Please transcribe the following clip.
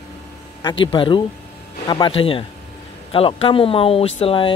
Aki baru apa adanya. Kalau kamu mau istilah.